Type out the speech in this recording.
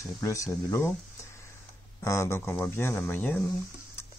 Bleu, c'est de l'eau. Donc on voit bien la moyenne.